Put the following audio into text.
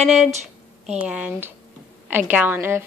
Spinach and a gallon of